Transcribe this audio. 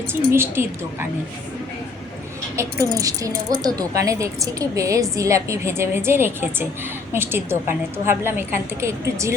মিষ্টির দোকানে একটু মিষ্টি নেবো। তো দোকানে দেখছি কি বেশ জিলাপি ভেজে ভেজে রেখেছে মিষ্টির দোকানে। তো ভাবলাম এখান থেকে একটু।